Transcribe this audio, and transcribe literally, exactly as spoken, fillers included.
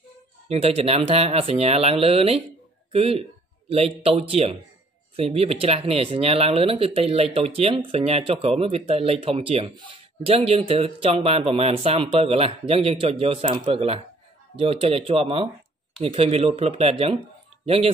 យើងត្រូវចំណាំថាអាសញ្ញាឡើងលើនេះគឺលេខតូចជាង វាបញ្ច្រាស់គ្នាសញ្ញាឡើងលើហ្នឹងគឺលេខតូចជាងសញ្ញាចុះក្រោមនោះវាលេខធំជាងអញ្ចឹងយើងត្រូវចង់បានប្រមាណសាមសិបប្រាំពីរកន្លះអញ្ចឹងយើងចុចយកសាមសិបប្រាំពីរកន្លះយកចុចឲ្យជាប់មកនេះឃើញវាលោតផ្លឹបផ្លែតអញ្ចឹងអញ្ចឹងយើង។